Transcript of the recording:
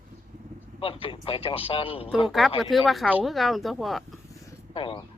มันเป็นไปจังซั่น ตัวกลับก็ถือว่าเขาคือเก่าตัวพ่อ เออ